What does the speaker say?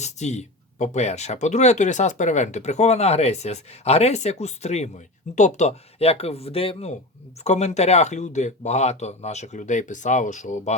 По-перше. А по-друге, Турісас перевернутий. Прихована агресія. Агресія, яку стримують. Ну, тобто, як ну, в коментарях люди, багато наших людей писало, що